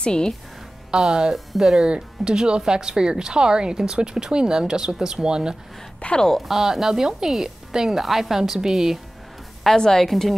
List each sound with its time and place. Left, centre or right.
0.0 s speech: centre
0.9 s speech: centre
5.9 s speech: left
6.2 s speech: centre
6.5 s speech: centre
9.8 s a woman's voice: centre